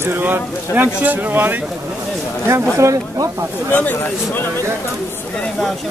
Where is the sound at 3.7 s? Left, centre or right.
Left.